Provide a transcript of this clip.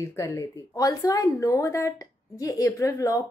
कर लेती। Also I know that ये अप्रैल व्लॉग।